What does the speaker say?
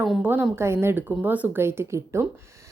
ആകുമ്പോൾ നമുക്ക് അതിൽ നിന്ന് എടുക്കുമ്പോൾ സുഖമായിട്ട് കിട്ടും.